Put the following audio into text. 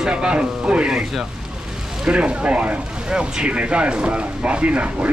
下巴很贵呢，阁你用挂的，要用穿的才会落来，无要紧啦。